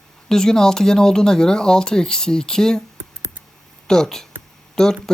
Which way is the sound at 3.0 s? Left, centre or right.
Right.